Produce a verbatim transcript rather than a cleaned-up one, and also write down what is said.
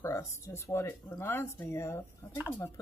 Crust is what it reminds me of. I think I'm gonna put